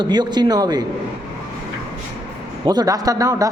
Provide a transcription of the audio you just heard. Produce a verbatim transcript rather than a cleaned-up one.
বিয়োগ চিহ্ন হবে। মোছো, ডাস্টার নাও।